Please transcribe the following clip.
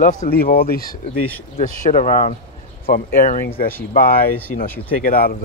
Loves to leave all this shit around from earrings that she buys. You know, she take it out of